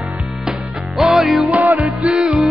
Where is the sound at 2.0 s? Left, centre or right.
Centre.